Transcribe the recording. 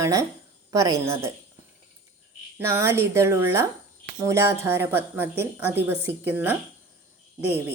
ആണ് പറയുന്നത്. നാലിതളുള്ള മൂലാധാര പത്മത്തിൽ അധിവസിക്കുന്ന ദേവി.